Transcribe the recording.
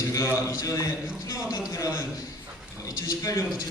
제가 이전에 하쿠나 마타타라는 2018년.